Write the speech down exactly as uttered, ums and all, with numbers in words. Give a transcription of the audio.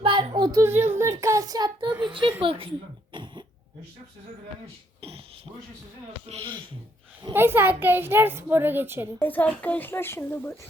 Ben otuz yıldır kas yaptığım için bakın. Eşref size bilenmiş. Bu işi sizin yaptığınızı düşünüyor. Neyse arkadaşlar, spora geçelim. Neyse arkadaşlar, şimdi baş.